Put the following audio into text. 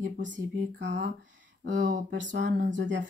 E posibil ca o persoană în zodia